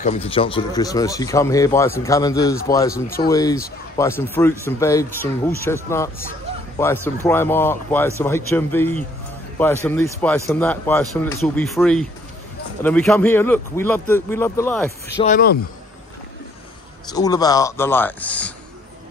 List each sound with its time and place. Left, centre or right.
0.0 s speech: centre
15.2 s speech: left
17.1 s speech: centre